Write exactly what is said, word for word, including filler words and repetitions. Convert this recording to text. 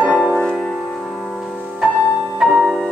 (no speech)